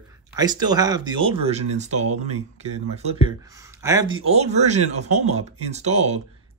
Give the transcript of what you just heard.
I still have the old version installed. Let me get into my flip here. I have the old version of HomeUp installed.